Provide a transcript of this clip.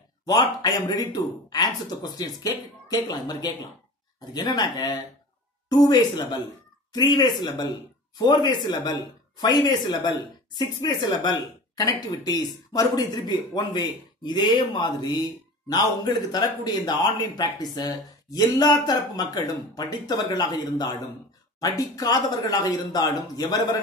What I am ready to answer the questions. கேட்கலாம், இது மாதிரி கேட்கலாம். அதுக்கு என்னன்னாக்க 2 way syllable, 3 way syllable, 4 way syllable, 5 way syllable, 6 way syllable connectivities, மறுபடியும் திருப்பி ஒன் வே. இதே மாதிரி நான் உங்களுக்கு தரக்கூடிய இந்த ஆன்லைன் பிராக்டிஸை எல்லா தரப்பு மக்களும், படித்தவர்களாக இருந்தாலும் படிக்காதவர்களாக இருந்தாலும், எவரவர்.